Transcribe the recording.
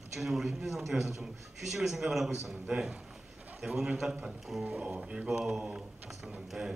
육체적으로 힘든 상태여서 좀 휴식을 생각을 하고 있었는데 대본을 딱 받고 읽어봤었는데.